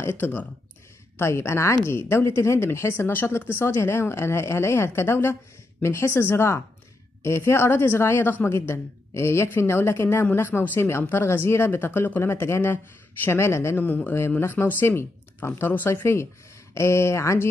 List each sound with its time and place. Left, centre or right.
0.0 s speech: left
1.1 s a woman's voice: left